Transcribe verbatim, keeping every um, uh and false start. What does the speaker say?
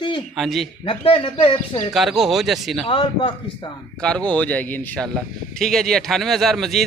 हाँ जी। नब्बे नब्बे एक सौ। कार्गो हो जासी ना? ऑल पाकिस्तान। कार्गो हो जाएगी इंशाल्लाह। ठीक है जी, अठानवे हज़ार मजीद।